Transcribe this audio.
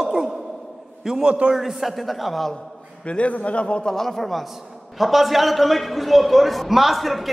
E o motor de 70 cavalos. Beleza? Nós já volta lá na farmácia. Rapaziada, tamo aqui com os motores. Máscara, porque